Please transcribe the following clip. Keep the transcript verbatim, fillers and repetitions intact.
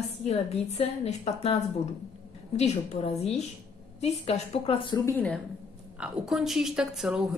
Síle více než patnáct bodů. Když ho porazíš, získáš poklad s rubínem a ukončíš tak celou hru.